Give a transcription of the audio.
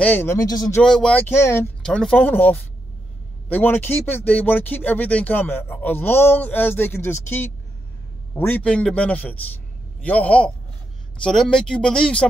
Hey, let me just enjoy it while I can. Turn the phone off. They want to keep it. They want to keep everything coming. As long as they can just keep reaping the benefits. Your heart. So they'll make you believe something.